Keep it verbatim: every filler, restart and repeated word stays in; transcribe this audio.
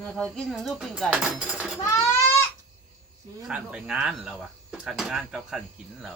เขากินมันลูกปิ้งไก่ ขั้นไปงานแล้ววะขั้นงานกับขั้นกินแล้ว